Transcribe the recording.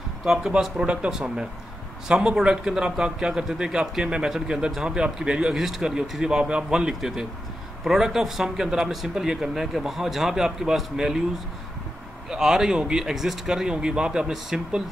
तो आपके पास product of some है। Sum of product के अंदर आप क्या करते थे कि आपके मेथड के अंदर जहाँ पे आपकी वैल्यू एग्जिस्ट कर रही होती थी वहाँ पे आप 1 लिखते थे। Product of some के अंदर आपने सिंपल ये करना है कि वहाँ जहाँ पे आपके पास वैल्यूज़ आ रही होंगी, एग्जिस्ट कर रही होंगी, वहाँ पे आपने सिंपल।